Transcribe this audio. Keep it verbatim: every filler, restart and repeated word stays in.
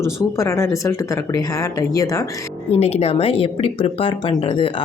ஒரு சூப்பரான ரிசல்ட் தரக்கூடிய ஹேர் டையை தான் இன்றைக்கி நாம் எப்படி ப்ரிப்பேர் பண்ணுறது.